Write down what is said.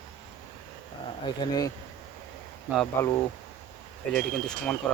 এখানে বালু ফেলে এটি কিন্তু সমান করা।